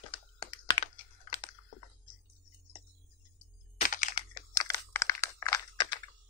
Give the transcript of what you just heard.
(no speech)